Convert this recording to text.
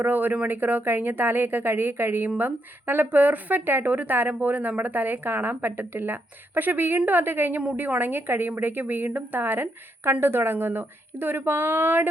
ഒരു മണിക്കൂറോ കഴിഞ്ഞ് തലയൊക്കെ കഴുകി കഴിയുമ്പം നല്ല പെർഫെക്റ്റ് ആയിട്ട് ഒരു താരൻ പോലും നമ്മുടെ തലയിൽ കാണാൻ പറ്റത്തില്ല. പക്ഷെ വീണ്ടും അത് കഴിഞ്ഞ് മുടി ഉണങ്ങി കഴിയുമ്പോഴേക്കും വീണ്ടും താരൻ കണ്ടു തുടങ്ങുന്നു. ഇതൊരുപാട്.